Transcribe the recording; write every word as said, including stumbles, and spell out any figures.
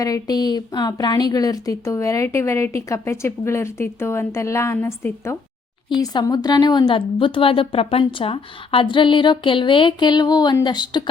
Variety ಪ್ರಾಣಿಗಳಿರ್ತಿತ್ತು, variety variety ಕಪ್ಪೆ ಚಿಪ್ಪುಗಳಿರ್ತಿತ್ತು ಅಂತೆಲ್ಲ ಅನ್ನಿಸ್ತಿತ್ತು. ಈ ಸಮುದ್ರನೇ ಒಂದು ಅದ್ಭುತವಾದ ಪ್ರಪಂಚ. ಅದರಲ್ಲಿರೋ ಕೆಲವೇ ಕೆಲವು ಒಂದಷ್ಟು.